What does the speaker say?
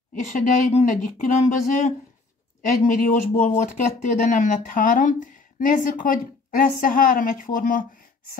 És ugye mindegyik különböző. 1 milliósból volt kettő, de nem lett három. Nézzük, hogy lesz-e három egyforma.